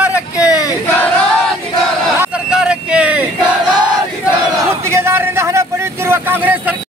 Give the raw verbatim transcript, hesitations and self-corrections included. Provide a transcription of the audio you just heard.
ಸರ್ಕಾರಕ್ಕೆ ಸರ್ಕಾರಕ್ಕೆ ಗುತ್ತಿಗೆದಾರರಿಂದ ಹಣ ಪಡೆಯುತ್ತಿರುವ ಕಾಂಗ್ರೆಸ್ ಸರ್ಕಾರ.